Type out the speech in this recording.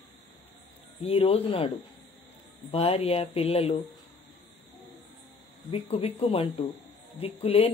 ఈ రోజు నాడు భార్య పిల్లలు బిక్కుబిక్కుమంటూ దిక్కులేని.